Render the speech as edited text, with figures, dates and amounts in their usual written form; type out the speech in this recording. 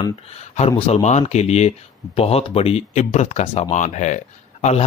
हर मुसलमान के लिए बहुत बड़ी इबरत का सामान है। अल्लाह।